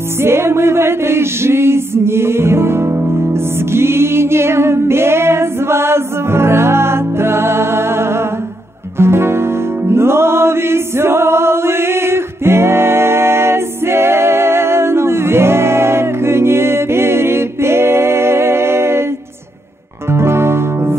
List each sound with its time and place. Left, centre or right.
0.2 s music: right
20.1 s music: right